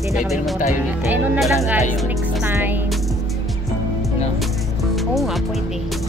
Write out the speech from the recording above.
Pwede naman tayo dito. Ay, ano na lang guys, next time. No? Oo nga, pwede.